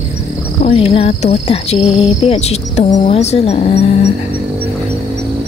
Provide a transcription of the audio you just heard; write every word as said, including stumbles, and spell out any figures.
Ôi là tổ ta chỉ biết chỉ tổ是là.